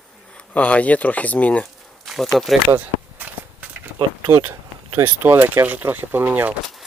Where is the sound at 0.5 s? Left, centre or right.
Left.